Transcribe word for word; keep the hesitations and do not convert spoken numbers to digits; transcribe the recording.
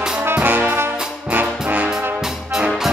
(no speech)